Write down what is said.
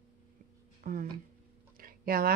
Yeah,